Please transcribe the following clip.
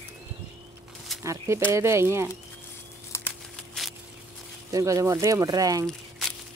อัดคลิปไปเรื่อยๆอย่างเงี้ย จนกว่าจะหมดเรี่ยวหมดแรง